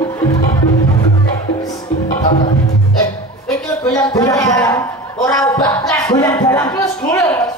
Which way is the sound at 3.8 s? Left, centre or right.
Centre.